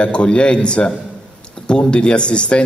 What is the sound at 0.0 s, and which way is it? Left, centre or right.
A man's voice, left.